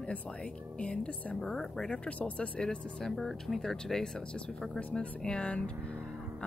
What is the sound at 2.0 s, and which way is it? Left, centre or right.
Speech, left.